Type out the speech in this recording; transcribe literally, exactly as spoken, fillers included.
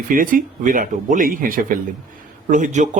ফিরেছি, বিরাটও বলেই হেসে ফেললেন। রোহিত যোগ।